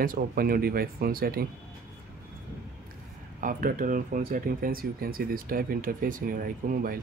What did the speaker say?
Friends, open your device phone setting. After turn on phone setting, friends, you can see this type interface in your iQOO mobile.